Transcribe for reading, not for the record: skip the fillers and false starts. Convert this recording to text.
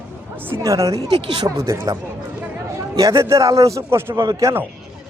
চিন্তা ভাবনা করে, এটা কি স্বপ্ন দেখলাম, এদের দ্বারা আল্লাহ রসুল কষ্ট পাবে কেন?